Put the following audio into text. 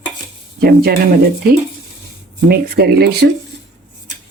ચમચાની મદદથી મિક્સ કરી લઈશું.